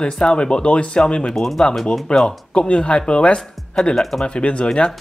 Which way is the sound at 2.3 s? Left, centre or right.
Left.